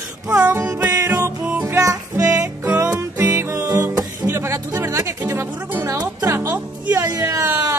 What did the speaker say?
Pan, pero poca fe contigo. Y lo pagas tú de verdad, que es que yo me aburro como una ostra. ¡Hostia ya!